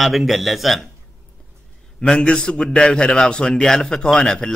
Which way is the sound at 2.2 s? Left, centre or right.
Left.